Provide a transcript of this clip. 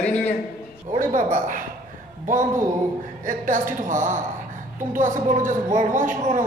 ही नहीं है। अरे बाबा बम्बू एक टेस्ट ही तो था, तुम तो ऐसे बोलो जैसे वर्ल्ड वॉर शुरू होने।